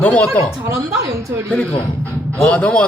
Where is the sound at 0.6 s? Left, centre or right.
Right.